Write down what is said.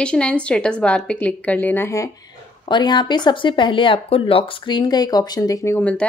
And status bar पे click कर लेना है और यहाँ पे सबसे पहले आपको लॉक स्क्रीन का एक ऑप्शन देखने को मिलता है।